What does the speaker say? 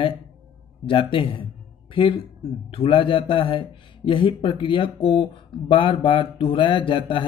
जाते हैं, फिर धुला जाता है। यही प्रक्रिया को बार बार दोहराया जाता है।